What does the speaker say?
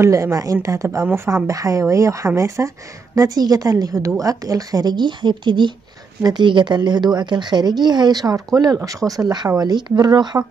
كل ما انت هتبقى مفعم بحيوية وحماسة نتيجة لهدوءك الخارجي هيشعر كل الأشخاص اللي حواليك بالراحة.